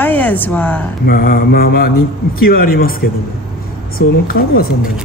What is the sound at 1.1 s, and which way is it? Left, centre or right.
Mantra, left.